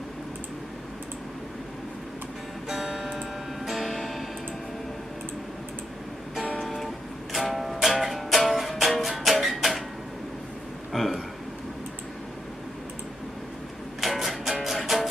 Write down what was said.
เออ